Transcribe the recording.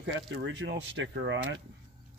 Got the original sticker on it.